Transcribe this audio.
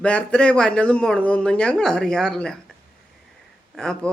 Birthday വന്നതും പോണതൊന്നും ഞങ്ങൾ അറിയാറില്ല. അപ്പോൾ.